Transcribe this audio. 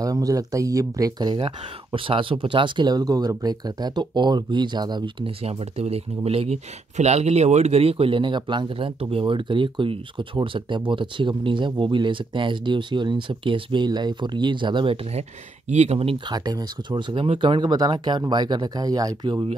मुझे लगता है ये ब्रेक करेगा और 750 के लेवल को अगर ब्रेक करता है तो और भी ज़्यादा वीकनेस यहाँ बढ़ते हुए देखने को मिलेगी। फिलहाल के लिए अवॉइड करिए, कोई लेने का प्लान कर रहे हैं तो भी अवॉइड करिए, कोई इसको छोड़ सकते हैं। बहुत अच्छी कंपनीज है वो भी ले सकते हैं, HDFC और इन सब की SBI life और ये ज़्यादा बेटर है। ये कंपनी घाटे में, इसको छोड़ सकते हैं। मुझे कमेंट कर बताना क्या आपने बाय कर रखा है या IPO भी।